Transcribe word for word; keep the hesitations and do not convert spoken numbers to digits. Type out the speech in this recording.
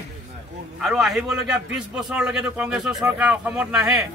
আৰু আহিবলগীয়া বিছ বছৰলৈকেতো কংগ্ৰেছৰ চৰকাৰ অসমত নাহে।